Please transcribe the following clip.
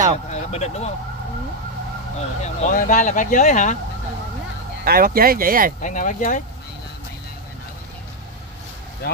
Bình Định đúng không? Còn ba là bác giới hả? Ai bắt giới vậy rồi? Thằng nào bắt giới?